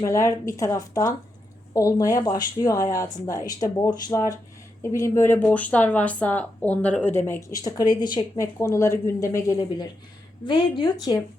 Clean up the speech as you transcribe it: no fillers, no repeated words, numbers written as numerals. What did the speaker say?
Bir taraftan olmaya başlıyor hayatında. İşte borçlar, ne bileyim böyle borçlar varsa onları ödemek, işte kredi çekmek konuları gündeme gelebilir. Ve diyor ki